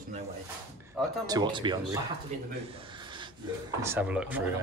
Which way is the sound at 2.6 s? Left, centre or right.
Centre.